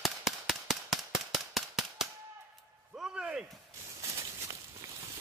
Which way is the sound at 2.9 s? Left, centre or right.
Centre.